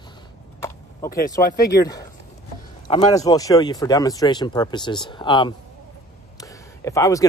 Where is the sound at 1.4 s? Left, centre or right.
Left.